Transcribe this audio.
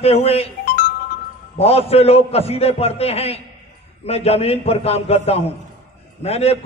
हुए बहुत से लोग कसीदे पढ़ते हैं, मैं जमीन पर काम करता हूं। मैंने।